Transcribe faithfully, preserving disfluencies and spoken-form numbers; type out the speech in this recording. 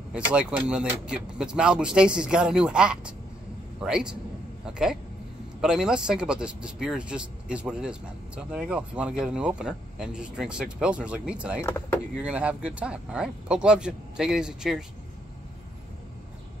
It's like when, when they get, it's Malibu Stacy's got a new hat, right? Okay? But I mean, let's think about this. This beer is just is what it is, man. So there you go. If you want to get a new opener and just drink six Pilsners like me tonight, you're gonna have a good time. All right? Poke loves you. Take it easy. Cheers.